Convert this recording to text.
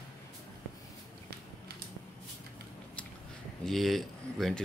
ये।